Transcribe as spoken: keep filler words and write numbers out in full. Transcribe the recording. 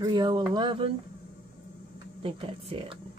three oh eleven. I think that's it.